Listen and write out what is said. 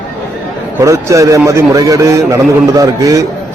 தொடர்ச்சியாக இதே மாதிரி முறைகேடு நடந்து கொண்டு தான் இருக்கு.